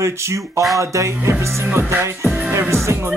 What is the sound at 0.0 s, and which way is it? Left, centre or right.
Speech, right.